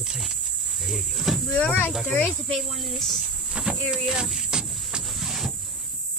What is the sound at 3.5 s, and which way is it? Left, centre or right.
Speech, centre.